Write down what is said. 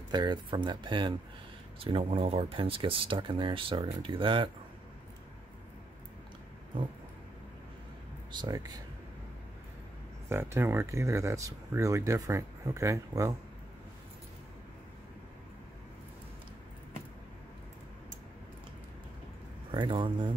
There from that pin, because we don't want all of our pins to get stuck in there, so we're going to do that. Oh, looks like that didn't work either. That's really different. Okay, well, right on then.